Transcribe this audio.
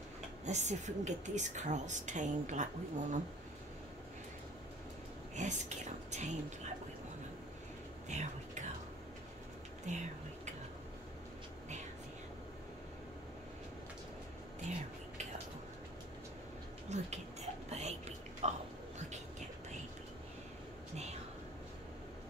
Let's see if we can get these curls tamed like we want them. Let's get them tamed like we want them. There we go. There we go. Now then. There we go. Look at that baby. Oh, look at that baby. Now.